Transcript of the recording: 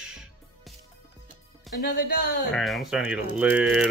Another dud. All right, I'm starting to get a little